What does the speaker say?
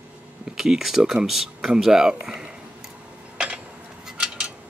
The key still comes out.